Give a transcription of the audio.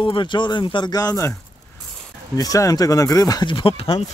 Wieczorem targane. Nie chciałem tego nagrywać, bo pan